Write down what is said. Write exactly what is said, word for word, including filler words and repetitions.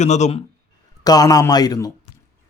ക്കുന്നതും കാണാമായിരുന്നു.